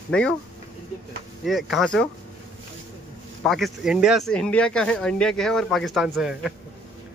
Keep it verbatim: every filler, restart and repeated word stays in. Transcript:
नहीं हो? ये कहाँ से हो? पाकिस्तान, इंडिया से, इंडिया का है, इंडिया के है और पाकिस्तान से है।